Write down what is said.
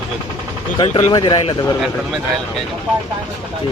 कंट्रोलमध्ये राहिलं तर बरोबर. कंट्रोलमध्ये राहिलं काही नाही.